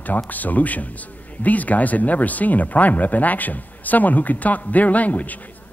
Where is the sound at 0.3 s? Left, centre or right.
Left.